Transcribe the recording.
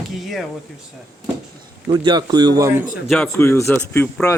Які є, от і все. Ну, дякую вам, Стараємося, дякую за співпрацю.